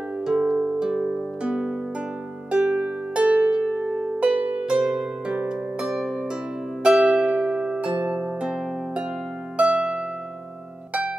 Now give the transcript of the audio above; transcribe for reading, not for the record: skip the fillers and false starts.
(no speech)